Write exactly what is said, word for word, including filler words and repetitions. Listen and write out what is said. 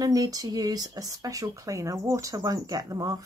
I need to use a special cleaner. Water won't get them off.